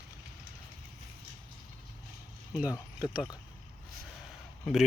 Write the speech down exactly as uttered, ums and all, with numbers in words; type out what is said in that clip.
Да, п'ятак.